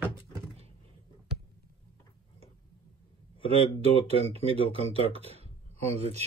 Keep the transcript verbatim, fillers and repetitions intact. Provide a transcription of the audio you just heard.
Red dot and middle contact on the